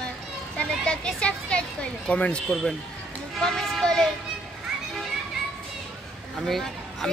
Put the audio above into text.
চ্যানেলটাকে সাবস্ক্রাইব করবেন, কমেন্টস করবেন, কমেন্টস করে। আমি।